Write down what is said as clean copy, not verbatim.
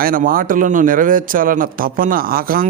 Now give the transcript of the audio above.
ఆయన మాటలను నెరవేర్చాలన్న తపన, ఆకాంక్ష.